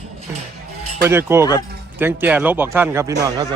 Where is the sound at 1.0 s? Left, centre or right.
Centre.